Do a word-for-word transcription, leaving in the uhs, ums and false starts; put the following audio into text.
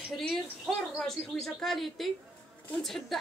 حرير حره، شي حويجه qualité، ونتحدى.